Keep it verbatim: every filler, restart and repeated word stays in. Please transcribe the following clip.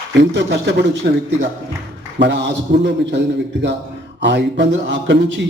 ఎంతో కష్టపడి వచ్చిన వ్యక్తిగా, మరి ఆ స్కూల్లో మీరు చదివిన వ్యక్తిగా, ఆ ఇబ్బందులు అక్కడి నుంచి.